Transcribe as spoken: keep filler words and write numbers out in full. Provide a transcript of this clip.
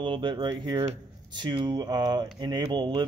A little bit right here to uh, enable a little.